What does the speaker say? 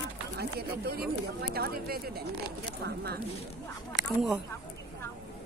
Nói chuyện thì tôi đi nước mà cho thì về tôi đến để cho thỏa mãn. Đúng rồi.